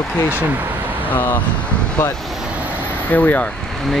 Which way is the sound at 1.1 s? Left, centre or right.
Left.